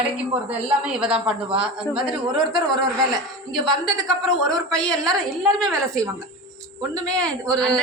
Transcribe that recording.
கடைக்கு போகிறது எல்லாமே இவ தான் பண்ணுவா. அந்த மாதிரி ஒரு ஒருத்தர் ஒரு ஒரு வேலை. இங்கே வந்ததுக்கப்புறம் ஒரு ஒரு பையன் எல்லாருமே வேலை செய்வாங்க. ஒன்றுமே ஒரு.